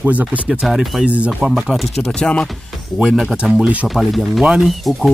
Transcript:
Kuweza kusikia taarifa hizi za kwamba Clatous Chota Chama huenda akatambulishwa pale Jangwani huko.